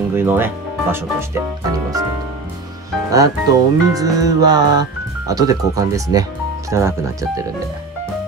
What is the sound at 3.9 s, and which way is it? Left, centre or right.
Speech, centre.